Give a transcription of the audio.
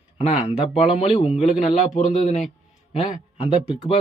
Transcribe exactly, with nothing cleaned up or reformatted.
ஆனால் அந்த பழமொழி உங்களுக்கு நல்லா பொருந்ததுனே. ஆ, அந்த பிக் பாஸ்.